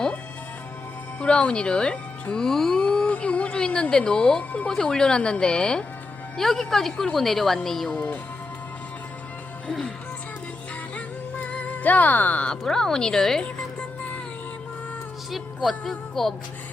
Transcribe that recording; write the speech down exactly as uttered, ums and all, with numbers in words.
브라우니를 저기 우주 있는데 높은 곳에 올려놨는데 여기까지 끌고 내려왔네요. 자, 브라우니를 씹고 뜯고.